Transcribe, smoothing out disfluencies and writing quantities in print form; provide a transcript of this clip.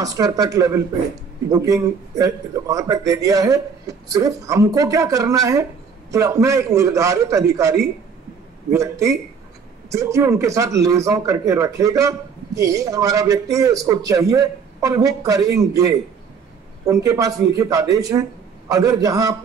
Master तक level पे booking वहां तक दे दिया है। सिर्फ हमको क्या करना है कि अपना एक निर्धारित अधिकारी व्यक्ति जो कि उनके साथ लेजों करके रखेगा कि ये हमारा व्यक्ति है, इसको चाहिए, और वो करेंगे। उनके पास लिखित आदेश है। अगर जहां।